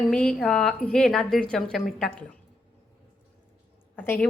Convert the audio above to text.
मी हे ना 1.5 चमचा मीठ टाकलं. आता हे.